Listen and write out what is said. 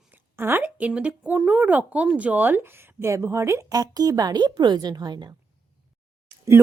আর এর মধ্যে কোনো রকম জল ব্যবহারের একেবারেই প্রয়োজন হয় না।